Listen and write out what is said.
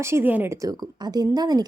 പക്ഷേ ഇത് ഞാൻ എടുത്തു വെക്കും. അതെന്താണെന്ന് എനിക്ക്.